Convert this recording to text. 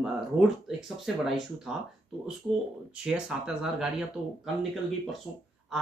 Road एक सबसे बड़ा इशू था, तो उसको 6-7 हज़ार गाड़ियाँ तो कल निकल गई, परसों।